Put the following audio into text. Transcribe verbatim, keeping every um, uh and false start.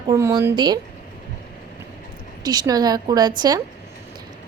ঠাকুর মন্দির, কৃষ্ণ ঠাকুর আছে।